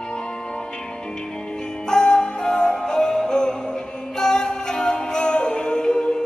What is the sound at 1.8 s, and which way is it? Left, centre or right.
Music, centre.